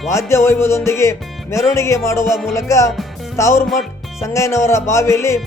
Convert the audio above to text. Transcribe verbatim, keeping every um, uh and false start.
ವಾದ್ಯ ವೈಭವದೊಂದಿಗೆ ಮೆರವಣಿಗೆ ಮಾಡುವ ಮೂಲಕ ಸ್ಥಾವರಮಠ ಸಂಗಯ್ಯನವರ ಬಾವಿಯಲ್ಲಿ.